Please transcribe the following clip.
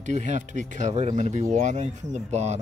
Do have to be covered. I'm going to be watering from the bottom.